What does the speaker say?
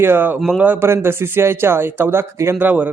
मंगळवारपर्यंत CCIच्या 14 केंद्रावर.